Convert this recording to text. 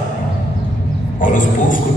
और उस पोस्ट को।